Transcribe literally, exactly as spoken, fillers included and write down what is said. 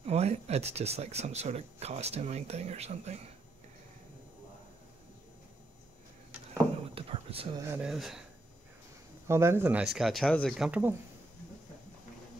What? It's just like some sort of costuming thing or something. I don't know what the purpose of that is. Oh, that is a nice couch. How is it comfortable?